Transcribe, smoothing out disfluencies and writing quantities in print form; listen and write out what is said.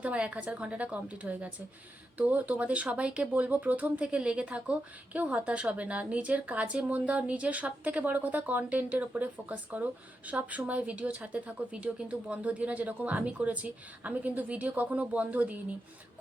আমার 1000 ঘন্টাটা কমপ্লিট হয়ে গেছে। তো তোমাদের সবাইকে বলবো, প্রথম থেকে লেগে থাকো, কেউ হতাশ হবে না। নিজের কাজে মন দাও, নিজের সব থেকে বড় কথা কন্টেন্টের ওপরে ফোকাস করো। সব সময় ভিডিও ছাড়তে থাকো, ভিডিও কিন্তু বন্ধ দিও না, যেরকম আমি করেছি। আমি কিন্তু ভিডিও কখনো বন্ধ দিইনি।